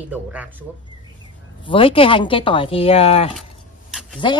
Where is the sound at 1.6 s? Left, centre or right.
Centre.